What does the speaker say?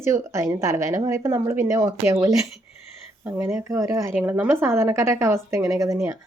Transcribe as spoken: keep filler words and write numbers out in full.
അതിന് തലവേദന മാറിയപ്പോൾ നമ്മൾ പിന്നെ ഓക്കെ ആവുമല്ലേ. അങ്ങനെയൊക്കെ ഓരോ കാര്യങ്ങൾ. നമ്മൾ സാധാരണക്കാരുടെയൊക്കെ അവസ്ഥ ഇങ്ങനെയൊക്കെ തന്നെയാണ്.